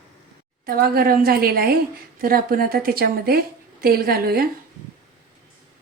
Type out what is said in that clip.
तवा गरम झालेला आहे, तर आपण आता त्याच्यामध्ये तेल घालूया.